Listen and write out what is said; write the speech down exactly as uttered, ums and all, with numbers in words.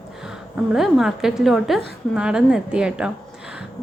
നമ്മൾ മാർക്കറ്റിലോട്ട് നടന്നെത്തി കേട്ടോ.